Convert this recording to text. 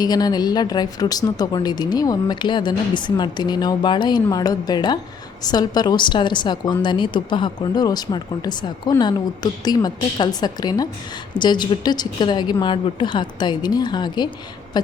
ಈಗ ನಾನೆಲ್ಲ ಡ್ರೈ ಫ್ರೂಟ್ಸ್ನು ತೊಗೊಂಡಿದ್ದೀನಿ. ಒಮ್ಮೆಕ್ಲೆ ಅದನ್ನು ಬಿಸಿ ಮಾಡ್ತೀನಿ. ನಾವು ಭಾಳ ಏನು ಮಾಡೋದು ಬೇಡ, ಸ್ವಲ್ಪ ರೋಸ್ಟ್ ಆದರೆ ಸಾಕು. ಒಂದು ಹನಿ ತುಪ್ಪ ಹಾಕ್ಕೊಂಡು ರೋಸ್ಟ್ ಮಾಡಿಕೊಂಡ್ರೆ ಸಾಕು. ನಾನು ಉತ್ತುತ್ತಿ ಮತ್ತು ಕಲ್ಸಕ್ಕರೆನ ಜಜ್ಜಿಬಿಟ್ಟು ಚಿಕ್ಕದಾಗಿ ಮಾಡಿಬಿಟ್ಟು ಹಾಕ್ತಾಯಿದ್ದೀನಿ. ಹಾಗೆ.